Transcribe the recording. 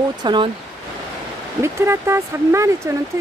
5,000원. 미트라타 32,000원.